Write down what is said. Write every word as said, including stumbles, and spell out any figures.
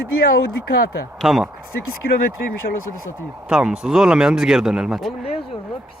Audicata. Tamam. kırk sekiz kilometreymiş anasını satayım. Tamam Mustafa, zorlamayalım, biz geri dönelim hadi. Oğlum ne yazıyor lan pis?